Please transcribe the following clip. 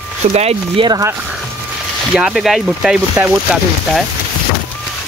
तो गाइस ये रहा, यहाँ पे गाइस भुट्टा ही भुट्टा है, बहुत काफ़ी भुट्टा है।